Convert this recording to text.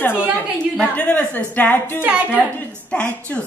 ചെയ്യാൻ കഴിയൂല. മറ്റേത് സ്റ്റാച്ചു.